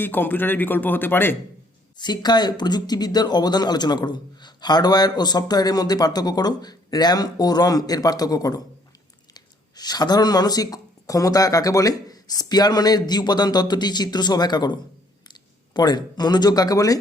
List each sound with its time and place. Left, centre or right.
0.0 s speech: left
2.0 s speech: left